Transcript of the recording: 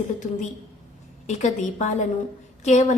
ఇక దీపాలను కేవలం